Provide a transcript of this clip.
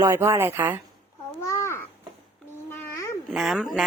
ลอยเพราะอะไรคะ เพราะว่ามีน้ำ น้ำ